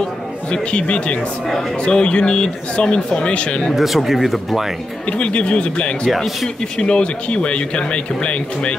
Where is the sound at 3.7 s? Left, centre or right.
Centre.